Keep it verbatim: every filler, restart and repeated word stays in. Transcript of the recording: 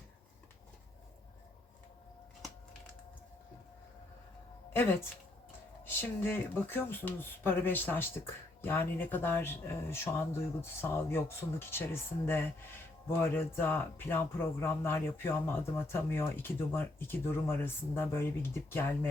Evet. Şimdi bakıyor musunuz, para beşli açtık. Yani ne kadar e, şu an duygusal yoksunluk içerisinde. Bu arada plan programlar yapıyor ama adım atamıyor. İki, durum, iki durum arasında böyle bir gidip gelme.